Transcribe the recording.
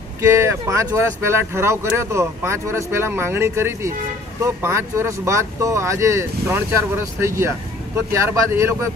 કે 5 વર્ષ પહેલાં ઠરાવ કર્યો હતો, 5 વર્ષ પહેલાં માંગણી કરી હતી, તો 5 વર્ષ બાદ તો આજે 3-4 વર્ષ થઈ ગયા, તો ત્યારબાદ એ લોકોએ.